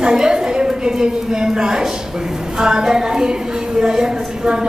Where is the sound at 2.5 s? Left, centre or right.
Centre.